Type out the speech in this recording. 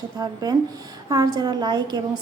থাকবেন। আর যারা লাইক এবং